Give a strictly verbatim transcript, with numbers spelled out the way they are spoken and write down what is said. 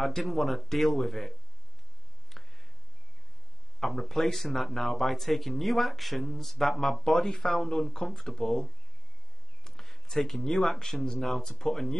I didn't want to deal with it. I'm replacing that now by taking new actions that my body found uncomfortable, taking new actions now to put a new